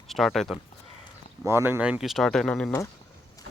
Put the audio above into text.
Start అవుతాను. Morning 9కి start అయినా నిన్న.